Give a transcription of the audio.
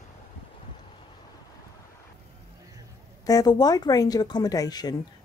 They have a wide range of accommodation.